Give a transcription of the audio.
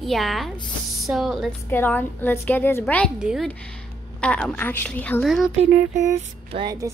Yeah, so let's get this bread, dude. I'm actually a little bit nervous, but this